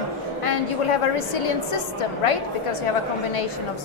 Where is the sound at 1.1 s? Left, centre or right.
Left.